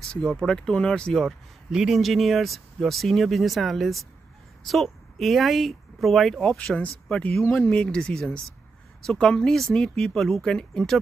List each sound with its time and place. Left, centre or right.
0.1 s speech: centre
1.7 s speech: centre
6.4 s speech: centre
7.3 s speech: centre